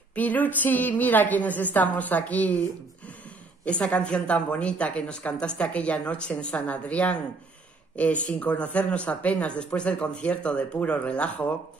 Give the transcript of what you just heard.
Piluchi, mira quiénes estamos aquí. Esa canción tan bonita que nos cantaste aquella noche en San Adrián, sin conocernos apenas, después del concierto de Puro Relajo.